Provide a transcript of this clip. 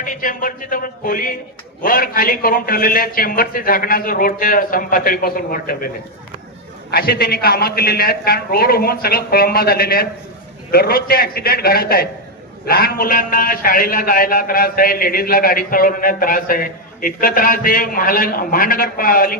चेंबरची तर खोली वर खाली करून ठेवलेले आहेत. चेंबरचे झाकणाचं रोडच्या समपातळीपासून वर ठेवलेले आहेत. असे त्यांनी कामं केलेले आहेत, कारण रोड होऊन सगळं खोळंबा झालेले आहेत. दररोजचे ॲक्सिडेंट घडत आहेत. लहान मुलांना शाळेला जायला त्रास आहे, लेडीजला गाडी चालवण्यात त्रास आहे. इतकं त्रास आहे. महानगरपालिका.